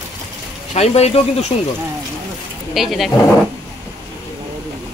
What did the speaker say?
শাহিন ভাই, এটাও কিন্তু সুন্দর। এই যে দেখেন।